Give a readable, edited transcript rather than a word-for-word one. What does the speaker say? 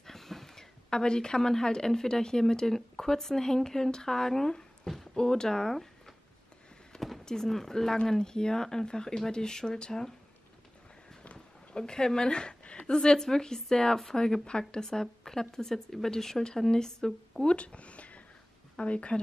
Aber die kann man halt entweder hier mit den kurzen Henkeln tragen oder diesem langen hier einfach über die Schulter. Okay, es ist jetzt wirklich sehr vollgepackt, deshalb klappt das jetzt über die Schulter nicht so gut. Aber ihr könnt